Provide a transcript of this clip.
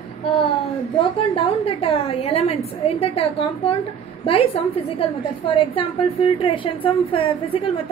Broken down that elements in that compound by some physical methods. For example, filtration, some physical methods.